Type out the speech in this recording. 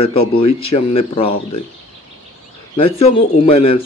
Обличчям неправди. На цьому у мене.